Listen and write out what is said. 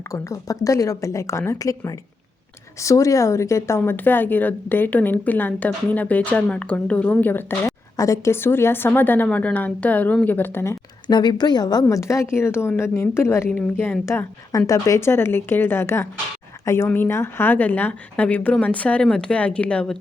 ಮಾಡಿಕೊಂಡು ಪಕ್ಕದಲ್ಲಿರೋ ಬೆಲ್ಲೈಕಾನ್ನ ಕ್ಲಿಕ್ ಮಾಡಿ. ಸೂರ್ಯ ಅವರಿಗೆ ತಾವು ಮದುವೆ ಆಗಿರೋ ಡೇಟು ನೆನಪಿಲ್ಲ ಅಂತ ಮೀನಾ ಬೇಜಾರು ಮಾಡಿಕೊಂಡು ರೂಮ್ಗೆ ಬರ್ತಾಳೆ. ಅದಕ್ಕೆ ಸೂರ್ಯ ಸಮಾಧಾನ ಮಾಡೋಣ ಅಂತ ರೂಮ್ಗೆ ಬರ್ತಾನೆ. ನಾವಿಬ್ಬರು ಯಾವಾಗ ಮದುವೆ ಆಗಿರೋದು ಅನ್ನೋದು ನೆನಪಿಲ್ವ ರೀ ನಿಮಗೆ ಅಂತ ಅಂತ ಬೇಜಾರಲ್ಲಿ ಕೇಳಿದಾಗ, ಅಯ್ಯೋ ಮೀನಾ, ಹಾಗಲ್ಲ, ನಾವಿಬ್ಬರು ಮನಸಾರೆ ಮದುವೆ ಆಗಿಲ್ಲ ಅವತ್ತು.